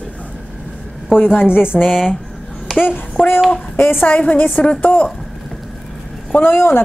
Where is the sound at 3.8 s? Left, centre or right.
Left.